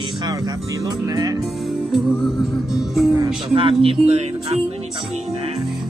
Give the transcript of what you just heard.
เข้าครับดีรุ่นนะฮะ สภาพกิฟเลยนะครับ ไม่มีตำหนินะฮะ。